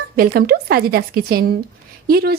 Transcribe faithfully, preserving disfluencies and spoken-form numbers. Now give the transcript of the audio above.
Welcome to Sajida's kitchen. ఈరోజు.